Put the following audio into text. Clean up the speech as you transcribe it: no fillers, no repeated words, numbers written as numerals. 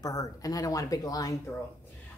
bird, and I don't want a big line through them.